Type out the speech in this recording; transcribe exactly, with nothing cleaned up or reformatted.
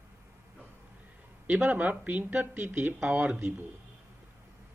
এবার আমরা প্রিন্টারটিতে পাওয়ার দিব।